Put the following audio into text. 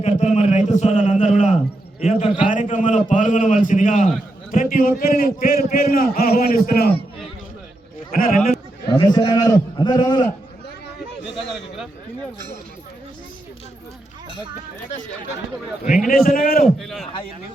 మరి రైతు సోదరులందరూ కూడా ఈ యొక్క కార్యక్రమంలో పాల్గొనవలసిందిగా ప్రతి ఒక్కరిని పేరు పేరున ఆహ్వానిస్తున్నాం. అన్న రండి. రమేష్ అన్న గారు అందరూ రావాలా? వెంకటేష్ అన్న గారు.